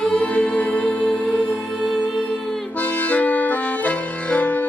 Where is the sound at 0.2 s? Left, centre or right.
Left.